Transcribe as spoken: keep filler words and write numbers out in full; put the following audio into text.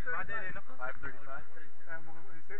Five thirty-five.